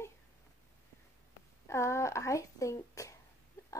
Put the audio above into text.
I think.